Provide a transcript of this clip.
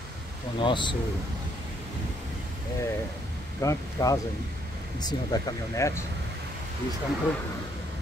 O nosso campo, casa em cima da caminhonete e estamos tranquilos.